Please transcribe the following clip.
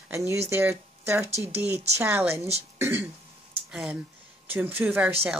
and use their 30-day challenge to improve ourselves.